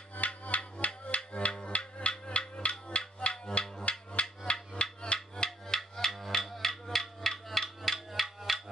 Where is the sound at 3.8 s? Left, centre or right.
Left.